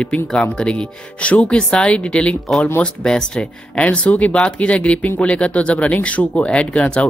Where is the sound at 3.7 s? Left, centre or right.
Left.